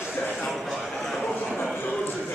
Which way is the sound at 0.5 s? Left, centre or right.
Centre.